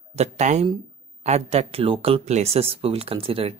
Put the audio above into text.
The time at that local places we will consider it.